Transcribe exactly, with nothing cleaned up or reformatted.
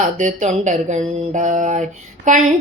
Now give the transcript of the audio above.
தொண்டர் கண்டாய். கண்.